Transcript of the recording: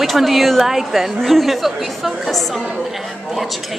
Which one do you like then? We focus on the education.